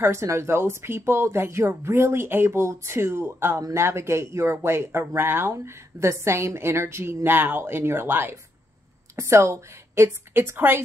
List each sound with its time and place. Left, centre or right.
0.0 s speech: right